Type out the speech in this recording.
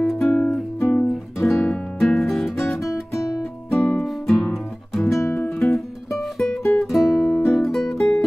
(no speech)